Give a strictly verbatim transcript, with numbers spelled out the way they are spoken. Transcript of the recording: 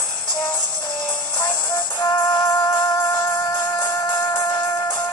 Just in time for